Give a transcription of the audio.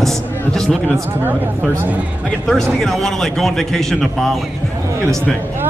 Just looking at this Camaro, I get thirsty. I get thirsty and I want to like go on vacation to Bali. Look at this thing.